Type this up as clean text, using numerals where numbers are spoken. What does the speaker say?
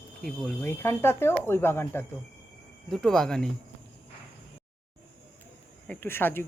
কি বলবো, এখানটাতেও ওই বাগানটাতেও, দুটো বাগানেই একটু সাজু।